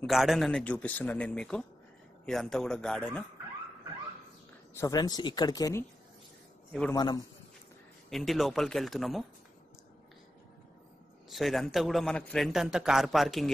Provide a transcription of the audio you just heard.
Garden అనేది చూపిస్తున్నాను నేను మీకు. ఇదంతా కూడా garden. So friends, ఇక్కడికి ఇప్పుడు మనం ఇంటి లోపలికి వెళ్తున్నాము. సో ఇదంతా కూడా మనకు ఫ్రంట్ అంతా కార్ పార్కింగ్.